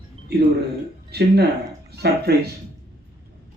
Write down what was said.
இது ஒரு சின்ன சர்ப்ரைஸ்.